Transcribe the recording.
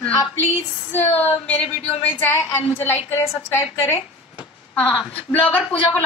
आप प्लीज मेरे वीडियो में जाएं एंड मुझे लाइक करें, सब्सक्राइब करें। हाँ, ब्लॉगर पूजा को।